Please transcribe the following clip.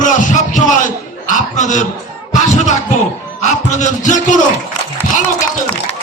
আমরা সবসময় আপনাদের পাশে থাকবো, আপনাদের যে কোনো ভালো কাজের।